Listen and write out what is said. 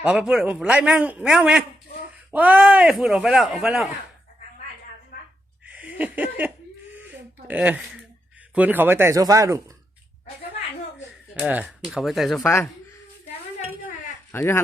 ออกไปพูดไล่แมวแมวแม่ โอ้ยพูดออกไปแล้วออกไปแล้ว เออ พูดเขาไปใต้โซฟาลูก เออเขาไปใต้โซฟา เอาอยู่หัน